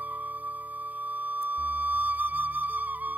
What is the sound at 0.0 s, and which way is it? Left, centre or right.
Music, right.